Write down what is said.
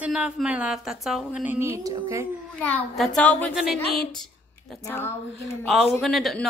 Enough, my love. That's all we're gonna need, okay? Now that's all we're gonna need. That's all. We're gonna do. No.